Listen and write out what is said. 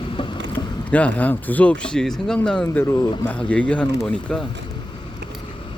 그냥 두서없이 생각나는 대로 막 얘기하는 거니까.